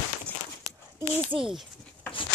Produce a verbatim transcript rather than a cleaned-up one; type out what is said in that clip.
Easy.